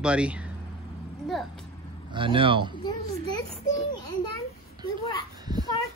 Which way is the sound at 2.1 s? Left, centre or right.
Centre.